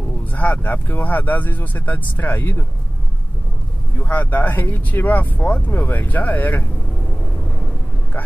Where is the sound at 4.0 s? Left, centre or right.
Left.